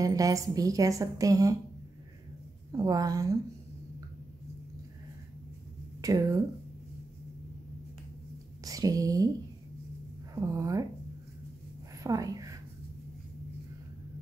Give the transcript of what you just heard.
Less भी कह सकते हैं। 1 2 3 4 5।